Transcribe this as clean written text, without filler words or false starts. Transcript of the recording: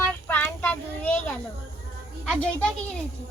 আমার প্রাণটা জুড়ে গেল। আর জয়িতা কি কিনেছি?